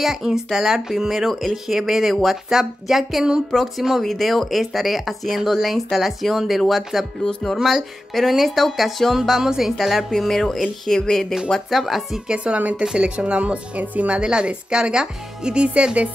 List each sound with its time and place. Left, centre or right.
0.0 s speech: centre
11.7 s speech: centre
12.5 s speech: right
12.9 s speech: right